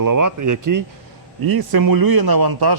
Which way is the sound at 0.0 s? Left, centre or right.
Right.